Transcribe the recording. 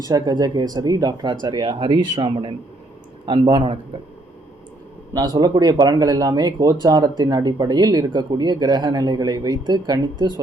Gajakesari doctor Acharya Harish ராமனின் அன்பான வணக்கங்கள். நான் சொல்லக்கூடிய பலன்கள் எல்லாமே கோச்சாரத்தின் அடிப்படையில் இருக்கக்கூடிய கிரக நிலைகளை வைத்து கணித்து.